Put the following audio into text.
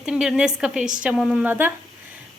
Bir Nescafe içeceğim onunla da.